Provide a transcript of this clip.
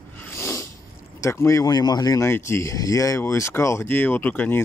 Так мы его не могли найти. Я его искал, где его только не